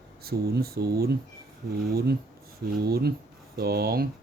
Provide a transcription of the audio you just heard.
00002